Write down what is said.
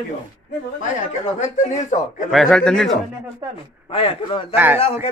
Vaya, que lo suelte Nilson. Vaya, suelte Nilson. Vaya, que lo dale.